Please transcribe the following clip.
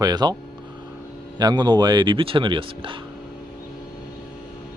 에서 양근오바의 리뷰 채널이었습니다.